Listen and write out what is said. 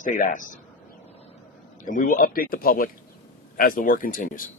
State asked. And we will update the public as the work continues.